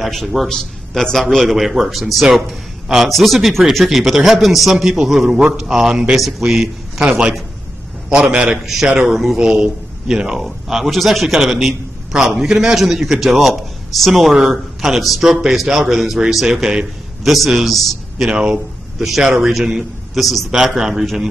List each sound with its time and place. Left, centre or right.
0.0 s a man's voice: centre
0.5 s a man's voice: centre
7.1 s a man's voice: right
8.5 s a man's voice: centre
10.4 s a man's voice: centre
17.5 s a man's voice: centre